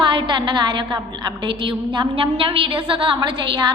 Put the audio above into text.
ആയിട്ട് എന്റെ കാര്യമൊക്കെ അപ്ഡേറ്റ് ചെയ്യും. ഞാൻ വീഡിയോസൊക്കെ നമ്മൾ ചെയ്യാറ്.